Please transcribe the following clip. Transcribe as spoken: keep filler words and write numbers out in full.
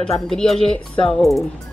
Dropping videos yet, so.